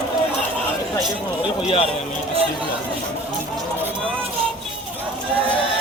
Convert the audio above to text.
আমি cycle phone করে কইয়া আর আমি।